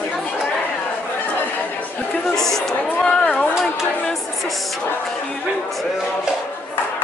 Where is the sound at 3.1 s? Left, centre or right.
Left.